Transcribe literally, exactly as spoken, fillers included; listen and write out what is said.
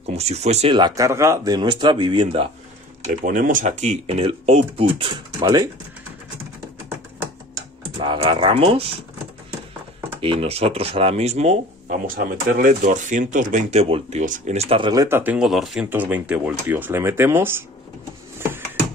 Como si fuese la carga de nuestra vivienda. Le ponemos aquí en el output, ¿vale? La agarramos y nosotros ahora mismo vamos a meterle doscientos veinte voltios. En esta regleta tengo doscientos veinte voltios. Le metemos.